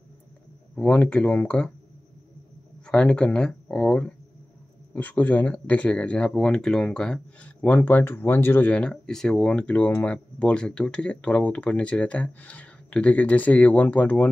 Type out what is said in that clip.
1 kilo ohm का find करना है और उसको जो है ना देखिएगा यहाँ पे 1 किलो ओम का है 1.10 जो है ना, इसे 1 किलो ओम आप बोल सकते हो, ठीक है, थोड़ा बहुत ऊपर नीचे रहता है। तो देखिए जैसे ये 1.1।